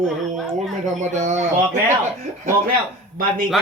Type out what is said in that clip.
โห ไม่ธรรมดา บอกแล้ว บอกแล้ว บัดนี้